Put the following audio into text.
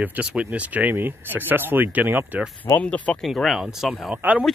You've just witnessed Jamie successfully getting up there from the fucking ground somehow. Adam, what did